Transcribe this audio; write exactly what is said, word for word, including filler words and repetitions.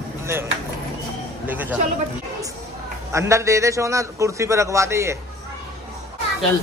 ले लेके जा। चलो अंदर दे दे सोना, कुर्सी पे रखवा दे ये। चल।